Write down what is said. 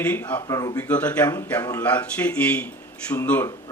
নিন আপনার অভিজ্ঞতা কেমন, কেমন লাগছে এই সুন্দর।